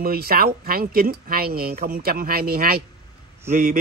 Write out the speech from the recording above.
26 tháng 9 2022.